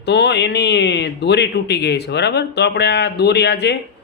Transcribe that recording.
તો એની દોરી તૂટી ગઈ છે, બરાબર? તો આપણે આ દોરી આજે